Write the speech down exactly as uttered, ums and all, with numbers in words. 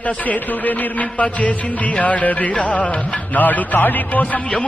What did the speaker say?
సేతువే నిర్మింప చేసింది ఆడదిరా. నాడు తాళి కోసం యము.